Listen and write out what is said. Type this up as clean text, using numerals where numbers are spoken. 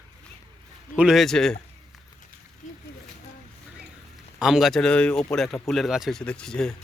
ফুল হয়েছে। আম গাছের ওই ওপরে একটা ফুলের গাছ হয়েছে দেখছি যে।